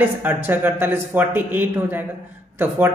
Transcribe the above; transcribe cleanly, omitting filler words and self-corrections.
8 6 48, 48 हो जाएगा। तो।